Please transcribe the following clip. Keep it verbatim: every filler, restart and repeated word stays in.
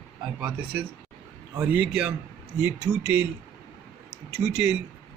Hypothesis. और ये क्या, ये two tail two tail.